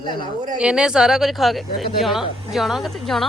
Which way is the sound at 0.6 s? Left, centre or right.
Centre.